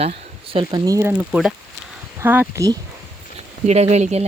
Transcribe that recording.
ಸ್ವಲ್ಪ ನೀರನ್ನು ಕೂಡ ಹಾಕಿ ಗಿಡಗಳಿಗೆಲ್ಲ.